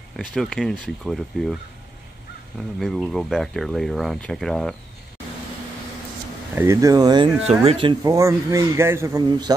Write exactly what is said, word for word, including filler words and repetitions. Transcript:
I still can see quite a few. Uh, maybe we'll go back there later on, check it out. How you doing? So Rich informed me you guys are from South.